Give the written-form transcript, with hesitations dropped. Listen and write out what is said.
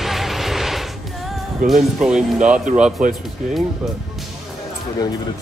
Berlin's probably not the right place for skiing, but we're gonna give it a